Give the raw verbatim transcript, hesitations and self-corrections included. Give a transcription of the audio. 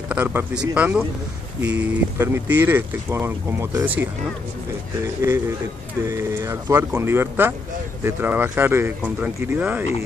Estar participando y permitir, este, con, como te decía, ¿no? Este, eh, de, de actuar con libertad, de trabajar eh, con tranquilidad y